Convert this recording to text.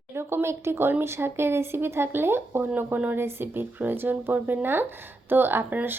এরকম একটি কলমি শাকের রেসিপি থাকলে অন্য কোনো রেসিপির প্রয়োজন পড়বে না। তো আপনারা।